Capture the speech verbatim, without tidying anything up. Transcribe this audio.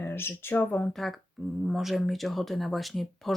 życiową, tak? Możemy mieć ochotę na właśnie